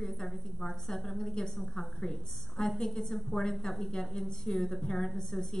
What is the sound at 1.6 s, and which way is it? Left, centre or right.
A woman's voice, centre.